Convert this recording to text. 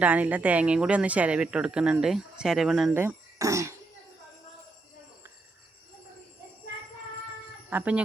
ഇടാനില്ല തേങ്ങയും കൂടി ഒന്ന് ചിരവിട്ട് കൊടുക്കുന്നുണ്ട്, ചിരവണുണ്ട്. അപ്പം ഇനി.